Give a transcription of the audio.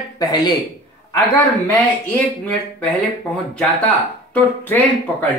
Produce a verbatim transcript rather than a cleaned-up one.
पहले। अगर मैं एक मिनट पहले पहुंच जाता तो ट्रेन पकड़।